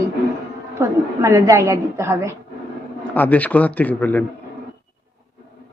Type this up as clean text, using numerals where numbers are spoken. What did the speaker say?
মানে জায়গা দিতে হবে। আদেশ কোথা থেকে পেলেন?